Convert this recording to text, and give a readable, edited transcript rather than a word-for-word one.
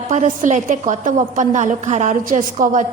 వ్యాపారస్తులైతే కొత్త ఒప్పందాలు ఖరారు చేసుకోవచ్చు.